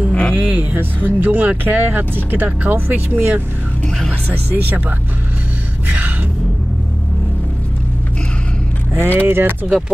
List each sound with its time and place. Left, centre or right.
0.1 s music: centre
0.4 s speech: right
5.9 s speech: right
8.9 s speech: right